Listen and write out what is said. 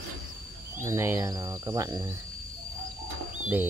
Lần này là nó các bạn để.